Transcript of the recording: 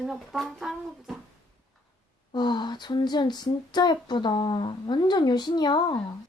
재미없다. 다른 거 보자. 와, 전지현 진짜 예쁘다. 완전 여신이야.